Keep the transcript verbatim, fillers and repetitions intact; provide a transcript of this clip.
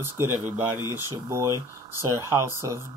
What's good, everybody? It's your boy, Sir House of